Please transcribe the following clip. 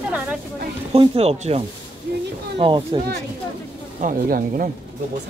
포인트 없지, 형? 어, 없어요, 괜찮아. 아, 여기 아니구나.